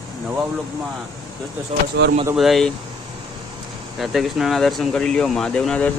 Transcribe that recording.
નવા વ્લોગમાં. દોસ્તો, સવાર સવારમાં તો બધા રાધે કૃષ્ણના દર્શન કરી લ્યો, મહાદેવના દર્શન.